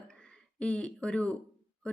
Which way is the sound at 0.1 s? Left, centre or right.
Left.